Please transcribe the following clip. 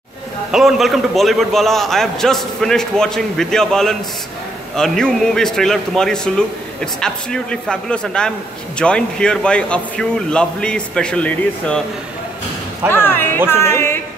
Hello and welcome to Bollywood Wala. I have just finished watching Vidya Balan's new movie's trailer, Tumhari Sulu. It's absolutely fabulous, and I'm joined here by a few lovely special ladies. Hi, ma'am. What's your name?